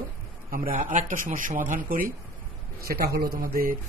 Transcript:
আমরা আরেকটা সমস্যা সমাধান করি, সেটা হলো তোমাদের।